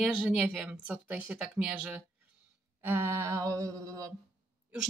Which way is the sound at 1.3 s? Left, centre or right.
Centre.